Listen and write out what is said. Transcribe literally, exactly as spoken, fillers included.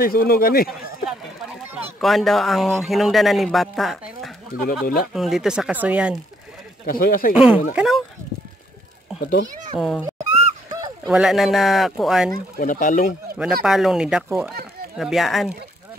Sunog ani. Kuan daw ang hinungdanan ni bata. Dula-dula. Mm, dito sa Kasuyan. Kasoy asay kasoy na. Kanaw. Kato? Oh. Wala na na kuan. Wala palong. Wala palong ni dako. Nabiyaan.